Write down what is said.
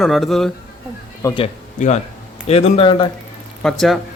ആണോ അടുത്തത്? ഓക്കെ വിഹാൻ, ഏതുണ്ടാ വേണ്ടേ? പച്ച.